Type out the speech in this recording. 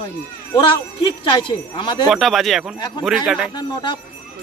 হয়নি। ওরা কি চাইছে আমাদের? কটা বাজে এখন ঘড়ির কাঁটায়? আপনার 9টা।